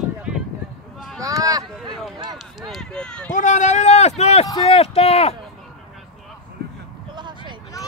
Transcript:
Punainen ylös nyt sieltä!